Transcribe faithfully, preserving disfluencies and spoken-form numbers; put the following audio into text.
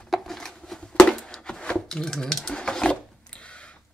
Mhm.